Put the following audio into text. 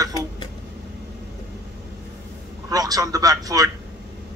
Rocks on the back foot.